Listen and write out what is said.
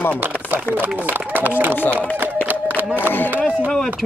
Mama, safi kabisa. Nashukuru sana. Makandarasi hawa.